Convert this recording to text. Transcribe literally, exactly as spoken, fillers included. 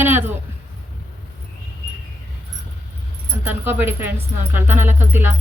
ಅದು ಅಂತ ಅನ್ಕೋಬೇಡಿ ಫ್ರೆಂಡ್ಸ್, ನಾನು ಕಳ್ತನ ಎಲ್ಲ ಕಲ್ತಿಲ್ಲ.